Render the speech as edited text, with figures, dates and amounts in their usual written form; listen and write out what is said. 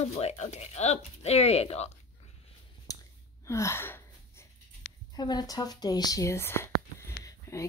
Oh boy, okay, up, there you go. Having a tough day, she is. All right,